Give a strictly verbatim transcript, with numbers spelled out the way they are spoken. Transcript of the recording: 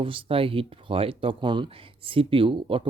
অবস্থায় হিট হয়, তখন সিপিইউ অটো।